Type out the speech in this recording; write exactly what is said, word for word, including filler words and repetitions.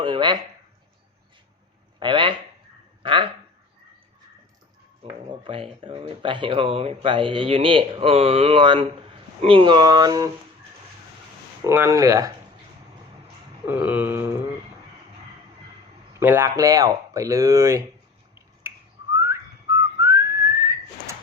อื่นไหม ไปไหม ฮะ โอ้ไม่ไปโอ้ไม่ไปโอ้ไม่ไปอย่าอยู่นี่โอ้งอนนี่งอน งอนเหลือ อืม ไม่รักแล้วไปเลย